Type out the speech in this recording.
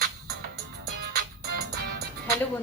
Hello.